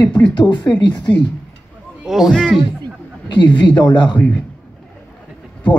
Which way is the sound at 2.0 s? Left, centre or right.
Centre.